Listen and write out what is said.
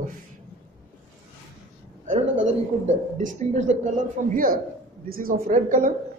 I don't know whether you could distinguish the color from here. This is of red color.